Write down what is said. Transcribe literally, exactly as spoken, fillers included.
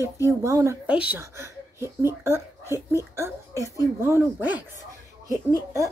If you want a facial, hit me up, hit me up. If you want a wax, hit me up.